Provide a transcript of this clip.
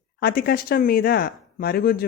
అతి కష్టం మీద మరుగుజ్జు.